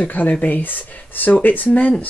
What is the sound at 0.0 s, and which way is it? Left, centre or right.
Speech, left.